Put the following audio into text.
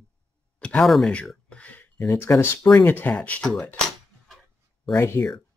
the powder measure, and it's got a spring attached to it right here.